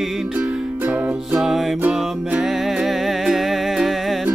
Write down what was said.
'Cause I'm a man.